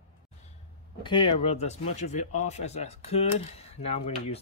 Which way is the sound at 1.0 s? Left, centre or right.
Centre.